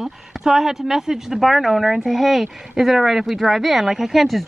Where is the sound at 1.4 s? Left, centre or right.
Centre.